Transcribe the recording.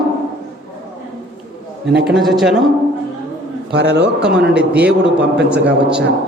నేను ఎక్కడి నుంచి వచ్చాను? పరలోకము నుండి దేవుడు పంపించగా వచ్చాను.